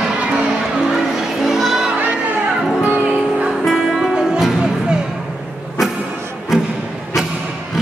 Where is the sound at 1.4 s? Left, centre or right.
Centre.